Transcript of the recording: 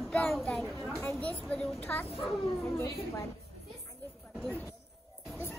Band-Aid, and this little touch, and this one, and this one, this one. This.